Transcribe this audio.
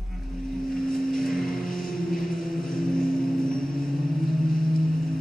(no speech)